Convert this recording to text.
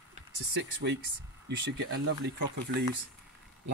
To 6 weeks, you should get a lovely crop of leaves.